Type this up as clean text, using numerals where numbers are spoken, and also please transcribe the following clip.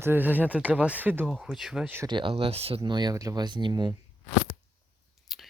Зазняти для вас відео, хоч ввечері, але все одно я для вас зніму.